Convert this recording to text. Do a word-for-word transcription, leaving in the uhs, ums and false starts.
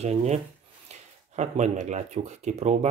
Zsennye. Hát majd meglátjuk, kipróbáljuk.